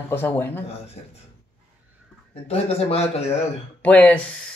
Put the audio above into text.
Cosa buena. Ah, cierto. Entonces te hace mala calidad de audio. Pues.